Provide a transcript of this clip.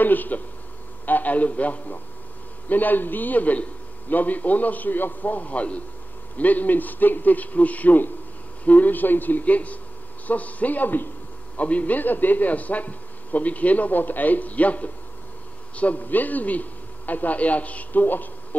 Skønneste af alle verdener. Men alligevel, når vi undersøger forholdet mellem instinkteksplosion, følelse og intelligens, så ser vi, og vi ved, at dette er sandt, for vi kender vort eget hjerte, så ved vi, at der er et stort